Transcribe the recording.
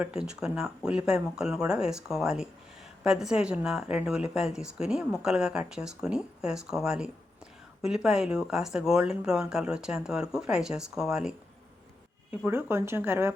పెట్టించుకున్న ఉల్లిపాయ ముక్కలను కూడా వేసుకోవాలి. పెద్ద సైజు ఉన్న 2 ఉల్లిపాయలు తీసుకుని ముక్కలుగా కట్ చేసుకుని వేసుకోవాలి. ఉల్లిపాయలు కాస్త golden brown colour వచ్చేంత వరకు ఫ్రై చేసుకోవాలి. ఇప్పుడు కొంచెం కరివేపాకు.